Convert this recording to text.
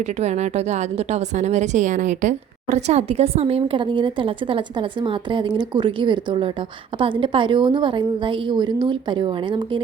ഇട്ടിട്ട് വേണം കേട്ടോ ഇത് ആദ്യം തൊട്ട് അവസാനം വരെ ചെയ്യാനായിട്ട്. കുറച്ച് അധിക സമയം കിടന്നിങ്ങനെ തിളച്ച് തിളച്ച് തിളച്ച് മാത്രമേ അതിങ്ങനെ കുറുകി വരത്തുള്ളൂ കേട്ടോ. അപ്പോൾ അതിന്റെ പരുവമെന്ന് പറയുന്നത് ഈ ഒരു നൂൽ പരുവമാണ്. നമുക്കിങ്ങനെ.